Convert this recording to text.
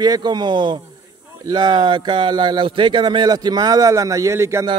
Pie como la usted que anda media lastimada, la Nayeli que anda.